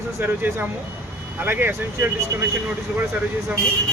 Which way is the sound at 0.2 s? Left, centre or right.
Right.